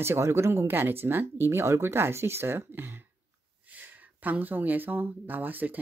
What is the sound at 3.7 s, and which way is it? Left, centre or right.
Speech, right.